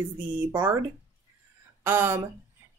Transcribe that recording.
Is the bard.